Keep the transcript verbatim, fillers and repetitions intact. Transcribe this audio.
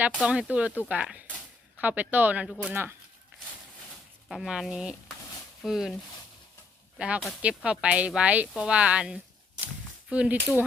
จับกล้องให้ตู้แล้วตู้กะ เข้าไปโต้นะทุกคนเนาะ ประมาณนี้ ฟืน แล้วเราก็เก็บเข้าไปไว้ เพราะว่าอัน ฟืนที่ตู้